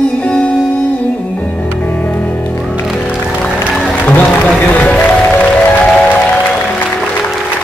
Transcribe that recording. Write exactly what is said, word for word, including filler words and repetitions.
תודה רבה, גרי.